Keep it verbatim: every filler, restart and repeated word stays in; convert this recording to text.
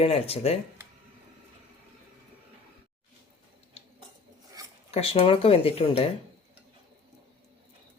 അരച്ചത്. കഷ്ണങ്ങളൊക്കെ വെന്തിട്ടുണ്ട്.